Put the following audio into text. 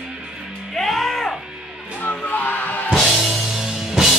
Yeah! All right!